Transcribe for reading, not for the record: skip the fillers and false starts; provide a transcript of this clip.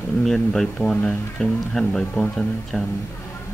មាន8000ដែរអញ្ចឹងហាត់8000សិនចាំ។